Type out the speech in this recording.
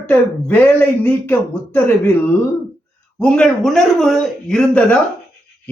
வேலை நீக்க உத்தரவில் உங்கள் உணர்வு இருந்ததா?